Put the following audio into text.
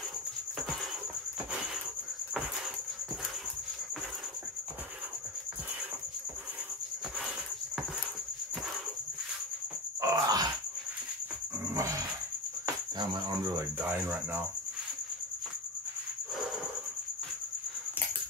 Damn, my arms are like dying right now.